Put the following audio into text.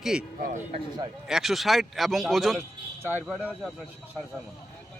কি? 160। 160 এবং ওজন? চার পাড়ে হচ্ছে আপনার 6.5 মণ।